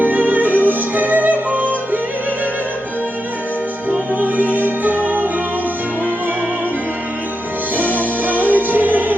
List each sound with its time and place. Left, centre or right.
0.0 s music: right
4.1 s music: right
7.8 s music: right